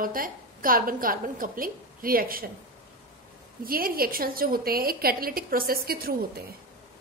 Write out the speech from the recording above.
होता है? Carbon carbon coupling reaction. ये रिएक्शंस जो होते हैं एक कैटालिटिक प्रोसेस के थ्रू होते हैं।